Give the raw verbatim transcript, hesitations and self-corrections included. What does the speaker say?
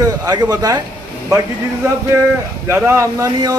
आगे बताएं। बाकी जिस हिसाब से ज़्यादा आमदनी और।